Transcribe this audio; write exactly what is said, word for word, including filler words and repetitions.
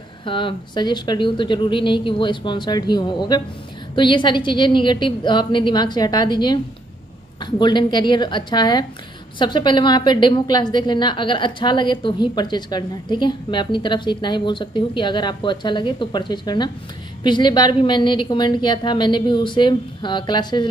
Suggest कर रही हूँ तो ज़रूरी नहीं कि वो स्पॉन्सर्ड ही हो। ओके, तो ये सारी चीज़ें निगेटिव अपने दिमाग से हटा दीजिए। गोल्डन कैरियर अच्छा है। सबसे पहले वहाँ पे डेमो क्लास देख लेना, अगर अच्छा लगे तो ही परचेज करना, ठीक है। मैं अपनी तरफ से इतना ही बोल सकती हूँ कि अगर आपको अच्छा लगे तो परचेज करना। पिछले बार भी मैंने रिकमेंड किया था, मैंने भी उसे क्लासेस।